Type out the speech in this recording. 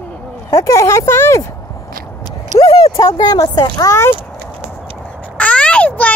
Okay, high five. Woohoo! Tell Grandma, say I.